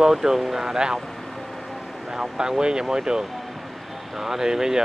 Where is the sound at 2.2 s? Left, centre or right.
Centre.